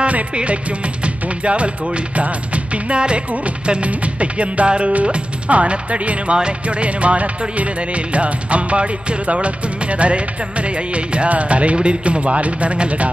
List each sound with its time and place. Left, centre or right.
0.0 s music: right